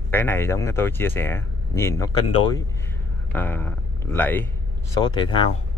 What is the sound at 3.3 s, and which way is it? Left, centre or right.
A man's voice, centre.